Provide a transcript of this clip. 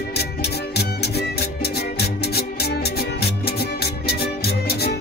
(no speech)